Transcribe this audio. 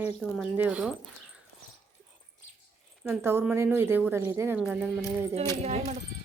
ಇದು ಮಂದೇವರು. ನನ್ನ ತವ್ರ ಮನೆಯೂ ಇದೇ ಊರಲ್ಲಿದೆ, ನನ್ನ ಗಂಡನ ಮನೆಯೂ ಇದೇ ಊರಲ್ಲಿ.